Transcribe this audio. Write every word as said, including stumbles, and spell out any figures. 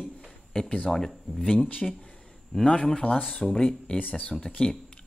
Episódio vinte, nós vamos falar sobre esse assunto aqui.